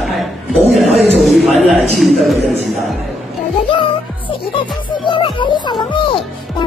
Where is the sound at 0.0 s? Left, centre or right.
Centre.